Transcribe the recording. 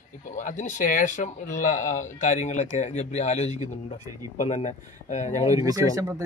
ഇപ്പം അതിനുശേഷം ഉള്ള കാര്യങ്ങളൊക്കെ ഗബ്രി ആലോചിക്കുന്നുണ്ടോ ശരിക്കും? ഇപ്പം തന്നെ ഞങ്ങൾ ഒരുമിച്ച്.